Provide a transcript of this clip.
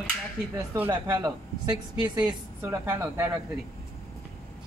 Connected the solar panel, 6 pieces solar panel directly.